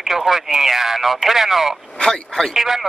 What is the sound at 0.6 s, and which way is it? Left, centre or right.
Speech, centre.